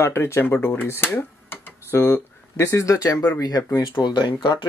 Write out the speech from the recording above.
Cartridge chamber door is here. So this is the chamber we have to install the ink cartridge.